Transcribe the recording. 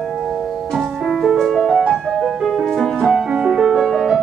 (no speech)